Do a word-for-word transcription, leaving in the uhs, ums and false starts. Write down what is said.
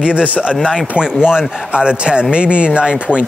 Give this a nine point one out of ten, maybe nine point.